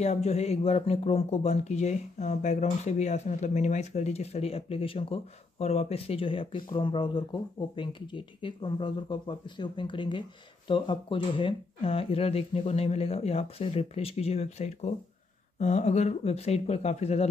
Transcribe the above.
आप जो है एक बार अपने क्रोम को बंद कीजिए, बैकग्राउंड से भी यहाँ से मतलब मिनिमाइज़ कर दीजिए सभी एप्लीकेशन को और वापस से जो है आपके क्रोम ब्राउज़र को ओपन कीजिए। ठीक है, क्रोम ब्राउज़र को आप वापस से ओपन करेंगे तो आपको जो है एरर देखने को नहीं मिलेगा। यहाँ से रिफ्रेश कीजिए वेबसाइट को। अगर वेबसाइट पर काफ़ी ज़्यादा